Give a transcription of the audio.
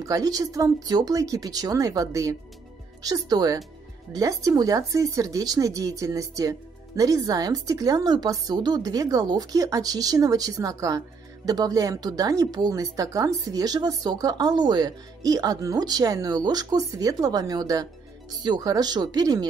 Количеством теплой кипяченой воды. Шестое. Для стимуляции сердечной деятельности. Нарезаем в стеклянную посуду 2 головки очищенного чеснока. Добавляем туда неполный стакан свежего сока алоэ и 1 чайную ложку светлого меда. Все хорошо перемешиваем.